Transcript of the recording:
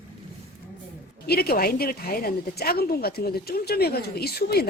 이렇게 winding을 다 해놨는데 작은 분 같은 건데 쫌쫌해가지고 이 수분이.